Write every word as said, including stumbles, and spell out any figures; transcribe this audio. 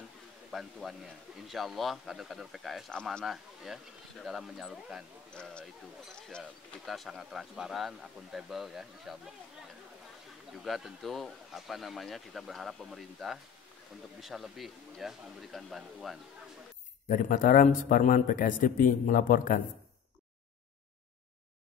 Bantuannya, insya Allah kader-kader P K S amanah ya dalam menyalurkan eh, itu. Kita sangat transparan, akuntabel ya, insya Allah. Ya. Juga tentu apa namanya kita berharap pemerintah untuk bisa lebih ya memberikan bantuan. Dari Mataram, Suparman, P K S T V melaporkan.